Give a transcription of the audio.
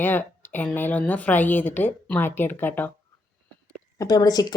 എണ്ണയിലൊന്ന് fry ചെയ്തിട്ട് മാറ്റിയെടുക്കാം കേട്ടോ. അപ്പോൾ നമ്മുടെ ചിക്കൻ.